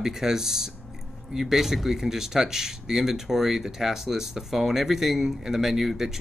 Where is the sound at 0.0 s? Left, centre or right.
Centre.